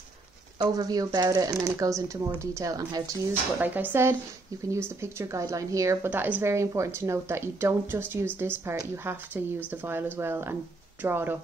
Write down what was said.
Overview about it, and then it goes into more detail on how to use. But like I said, you can use the picture guideline here, but that is very important to note that you don't just use this part, you have to use the vial as well and draw it up.